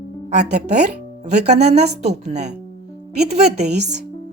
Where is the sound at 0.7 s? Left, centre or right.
Right.